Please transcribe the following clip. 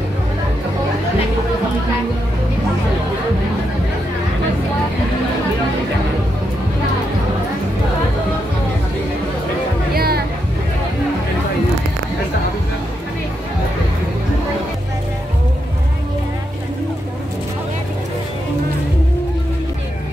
Ya.